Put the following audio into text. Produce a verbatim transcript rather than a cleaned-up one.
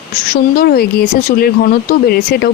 সুন্দর হয়ে গিয়েছে, চুলের ঘনত্বও বেড়েছে, এটাও।